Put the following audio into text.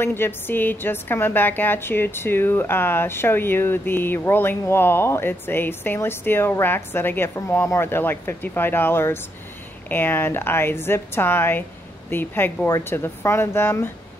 Gypsy, just coming back at you to show you the rolling wall. It's a stainless steel racks that I get from Walmart. They're like $55, and I zip tie the pegboard to the front of them.